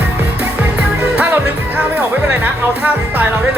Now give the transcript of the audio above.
ถ้าเรานึกท่าไม่ออกไม่เป็นไรนะ เอาท่าสไตล์เราได้เลย